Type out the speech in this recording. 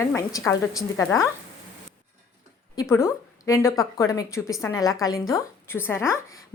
మంచి కలర్ వచ్చింది కదా. ఇప్పుడు రెండో పక్క కూడా మీకు చూపిస్తాను ఎలా కాలిందో. చూసారా?